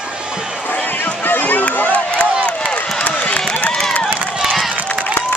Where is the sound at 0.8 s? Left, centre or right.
Left.